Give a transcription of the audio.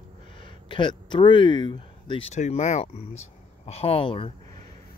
Cut through these two mountains, a holler.